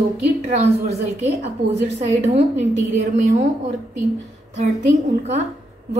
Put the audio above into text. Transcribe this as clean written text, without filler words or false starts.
कि ट्रांसवर्सल के opposite side हो, इंटीरियर में हो, और थर्ड थिंग उनका।